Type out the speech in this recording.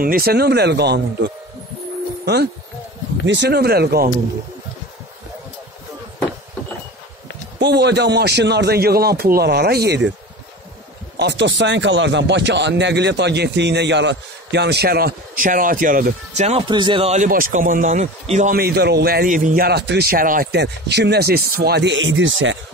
Neçə nömrəli qanundur? Hə? Neçə nömrəli qanundur? Bu boyda maşınlardan yığılan pullar hara gedir? Avtostoyankalardan Bakı Nəqliyyat Agentliyinə yəni şərait yaradır. Cənab Prezident Ali Baş Komandanın İlham Heydəroğlu Əliyevin yaratdığı şəraitdən kimlərsə istifadə edirsə,